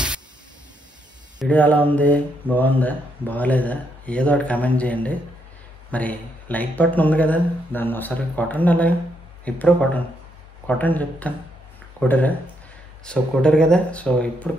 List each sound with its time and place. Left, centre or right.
1.4 s speech: centre